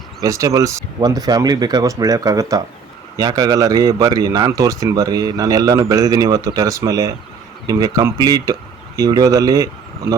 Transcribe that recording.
Vegetables ಒಂದು family ಬೇಕಾಗೋಷ್ಟು ಬೆಳೆಯೋಕ್ಕಾಗುತ್ತಾ? ಯಾಕಾಗಲ್ಲ ರೀ, ಬರ್ರಿ, ನಾನು ತೋರಿಸ್ತೀನಿ ಬರ್ರಿ. ನಾನು ಎಲ್ಲನೂ ಬೆಳೆದಿದ್ದೀನಿ ಇವತ್ತು ಟೆರೆಸ್ ಮೇಲೆ. ನಿಮಗೆ ಕಂಪ್ಲೀಟ್ ಈ ವಿಡಿಯೋದಲ್ಲಿ. ಒಂದೊಂದು.